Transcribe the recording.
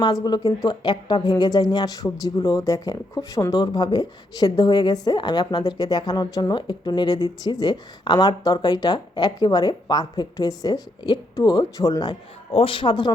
মাছগুলো কিন্তু একটা ভেঙে যায়নি, আর সবজিগুলো দেখেন খুব সুন্দরভাবে সেদ্ধ হয়ে গেছে। আমি আপনাদেরকে দেখানোর জন্য একটু নেড়ে দিচ্ছি যে আমার তরকারিটা একেবারে পারফেক্ট হয়েছে, একটুও ঝোল নাই, অসাধারণ।